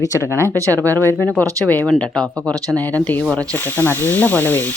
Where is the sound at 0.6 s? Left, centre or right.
Right.